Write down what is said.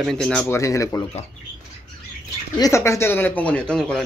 Nada porque recién se le he colocado. Y esta práctica no le pongo ni tengo que colocar.